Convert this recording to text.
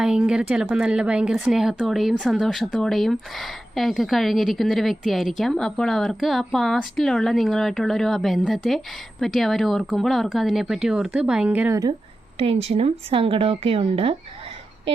ഭയങ്കര ചിലപ്പോൾ നല്ല ഭയങ്കര സ്നേഹത്തോടെയും സന്തോഷത്തോടെയും ഒക്കെ കഴിഞ്ഞിരിക്കുന്നൊരു വ്യക്തിയായിരിക്കാം. അപ്പോൾ അവർക്ക് ആ പാസ്റ്റിലുള്ള നിങ്ങളുമായിട്ടുള്ളൊരു ആ ബന്ധത്തെ പറ്റി അവർ ഓർക്കുമ്പോൾ അവർക്ക് അതിനെപ്പറ്റി ഓർത്ത് ഭയങ്കര ഒരു ടെൻഷനും സങ്കടമൊക്കെ ഉണ്ട്.